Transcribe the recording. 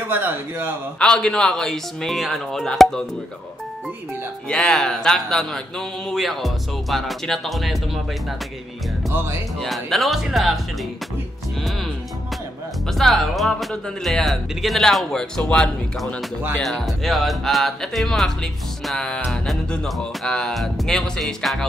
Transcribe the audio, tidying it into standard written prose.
Ikaw ba tol? Ginawa mo? Ako ginawa ko is may ano ko, lockdown work ako. Uy, may lockdown. Yeah, lockdown work. Nung umuwi ako, so parang chinat ako na itong mabait natin kaibigan. Okay. Yan. Dalawa sila actually. Uy, mga yan, Brad. Basta, mapapanood na nila yan. Binigyan nila ako work, so one week ako nandun. Kaya, One week. yun. At ito yung mga clips na nandun ako. At ngayon kasi is kaka